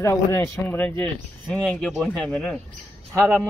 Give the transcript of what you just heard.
라고 그러는 식물은 이제 중요한 게 뭐냐면은 사람은.